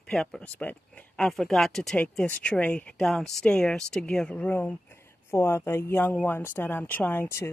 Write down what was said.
peppers. But I forgot to take this tray downstairs to give room for the young ones that I'm trying to.